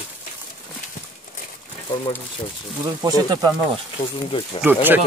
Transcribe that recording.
Parmak içerisinde. Burada bir poşette pembe var. Tozunu dökme. Dur çek.